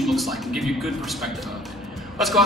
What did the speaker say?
Looks like and give you a good perspective of it. Let's go.